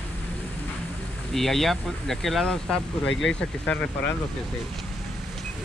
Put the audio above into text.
Y allá, pues, de aquel lado está, pues, la iglesia que está reparando, que se.